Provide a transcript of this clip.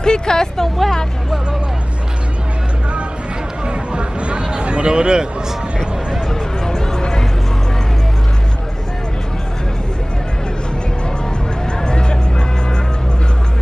P Custom, what happened? What? What up, what up?